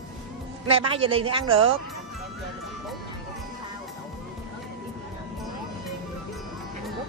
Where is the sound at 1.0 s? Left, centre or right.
Centre.